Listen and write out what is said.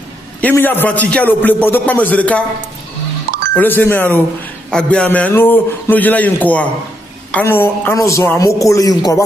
Ye mi ya vanti ke alo ple kpɔ do kpame zi ɖeka. Wòle se mea lo agbea mea no dzi la yi ŋkɔa anɔ zɔn amewo ko le yi ŋkɔ.